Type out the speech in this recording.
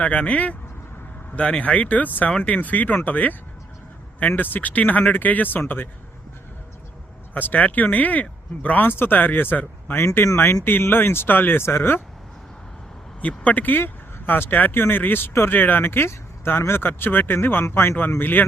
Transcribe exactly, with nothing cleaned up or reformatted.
కానీ దాని height seventeen feet ఉంటుంది and sixteen hundred kgs ఉంటుంది. ఆ స్టాట్యూని బ్రాంజ్తో తయారు చేశారు. నైన్టీన్ నైన్టీన్లో ఇన్స్టాల్ చేశారు. ఇప్పటికీ ఆ స్టాట్యూని రీస్టోర్ చేయడానికి దాని మీద ఖర్చు పెట్టింది one point one million.